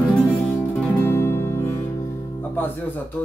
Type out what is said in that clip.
A paz de Deus a todos.